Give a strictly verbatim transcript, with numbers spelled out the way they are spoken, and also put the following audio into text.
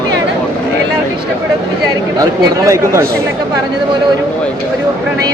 എല്ലാവർക്കും ഇഷ്ടപ്പെടുമെന്ന് വിചാരിക്കുന്നു. പ്രൊമോഷനിലൊക്കെ പറഞ്ഞതുപോലെ ഒരു ഒരു പ്രണയം.